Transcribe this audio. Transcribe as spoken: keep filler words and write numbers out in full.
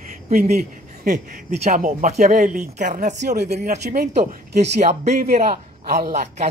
Quindi, diciamo, Machiavelli, incarnazione del Rinascimento, che si abbevera alla